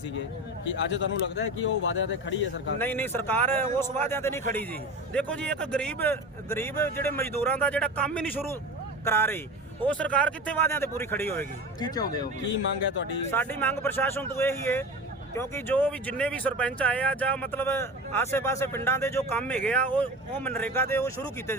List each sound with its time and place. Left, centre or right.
0.6 s speech: left
2.7 s speech: centre
12.5 s speech: left
13.3 s speech: centre